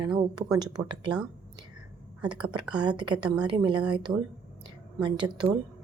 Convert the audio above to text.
உப்பு கொஞ்சம் போட்டுக்கலாம். அதுக்கப்புறம் காரத்துக்கு ஏற்ற மாதிரி மிளகாய்த்தூள், மஞ்சத்தூள்.